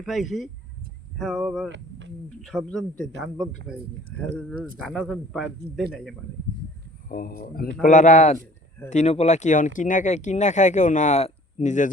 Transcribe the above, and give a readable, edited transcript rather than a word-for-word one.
পাইছি। হ্যাঁ, আবার সব জমিতে ধান বলতে পারিনি, হ্যাঁ, ধানা জমি দেয় নাই আমার। ও, আপনি পোলারা তিনও পোলা কি হন কিনা খায় কেউ না নিজের?